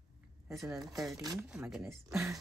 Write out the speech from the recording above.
There's another 30. Oh my goodness.